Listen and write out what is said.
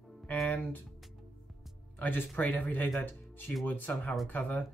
And I just prayed every day that she would somehow recover.